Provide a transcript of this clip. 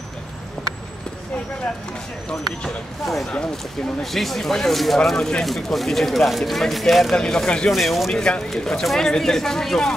Poi andiamo perché non è Sì, poi faranno 100 i contingentati, prima di perdermi, l'occasione è unica, facciamogli vedere tutto.